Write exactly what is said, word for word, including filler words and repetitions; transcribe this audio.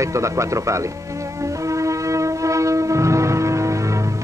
Da quattro pali.